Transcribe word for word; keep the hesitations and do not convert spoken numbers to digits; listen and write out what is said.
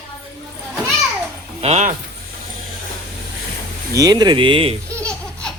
ఆ. ఏంద్ర ఇది?